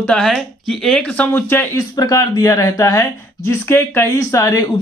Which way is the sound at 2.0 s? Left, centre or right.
Left.